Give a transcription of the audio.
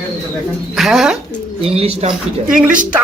হ্যাঁ হ্যাঁ, English trumpeter. English.